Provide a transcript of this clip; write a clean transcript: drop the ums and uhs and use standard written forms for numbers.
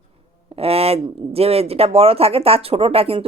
যেটা বড় থাকে তার ছোটোটা কিন্তু।